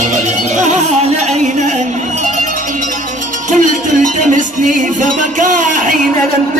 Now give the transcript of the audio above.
قال أين أنت؟ قلت التمسني، فبكى حين لم.